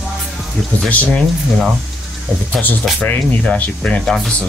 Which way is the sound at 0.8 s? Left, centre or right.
Left.